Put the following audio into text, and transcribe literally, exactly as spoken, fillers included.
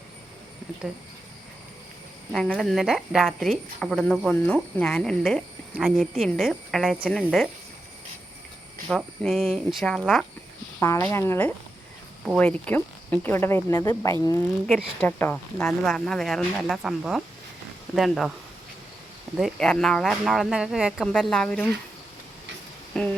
എന്നിട്ട് ഞങ്ങൾ ഇന്നലെ രാത്രി അവിടുന്ന് പോന്നു. ഞാനുണ്ട്, അനിയത്തിയുണ്ട്, ഇളയച്ചനുണ്ട്. അപ്പോൾ ഇൻഷാ അള്ളാ നാളെ ഞങ്ങൾ പോവായിരിക്കും. എനിക്കിവിടെ വരുന്നത് ഭയങ്കര ഇഷ്ടം കേട്ടോ. എന്താന്ന് പറഞ്ഞാൽ വേറൊന്നുമല്ല സംഭവം, ഇതുണ്ടോ, ഇത് എറണാകുളം എറണാകുളം എന്നൊക്കെ കേൾക്കുമ്പോൾ എല്ലാവരും.